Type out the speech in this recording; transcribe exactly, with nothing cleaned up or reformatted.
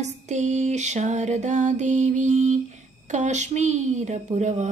ನಮಸ್ತೆ ಶಾರದಾ ದೇವಿ ಕಾಶ್ಮೀರಪುರವಾ.